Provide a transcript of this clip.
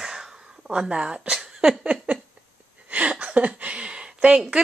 On that. Thank